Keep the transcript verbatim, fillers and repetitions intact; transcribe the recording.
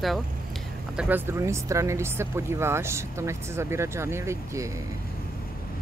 A takhle z druhé strany, když se podíváš, tam nechci zabírat žádný lidi.